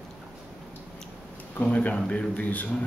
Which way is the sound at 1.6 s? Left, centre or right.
Left.